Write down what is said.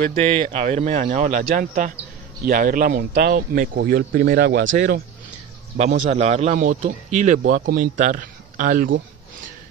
Después de haberme dañado la llanta y haberla montado, me cogió el primer aguacero. Vamos a lavar la moto y les voy a comentar algo.